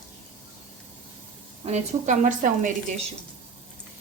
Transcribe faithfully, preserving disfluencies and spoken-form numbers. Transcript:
અને સૂકા મરચાં ઉમેરી દઈશું.